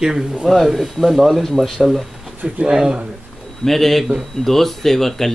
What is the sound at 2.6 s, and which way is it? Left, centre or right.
Speech, centre.